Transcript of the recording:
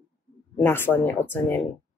následne ocenený.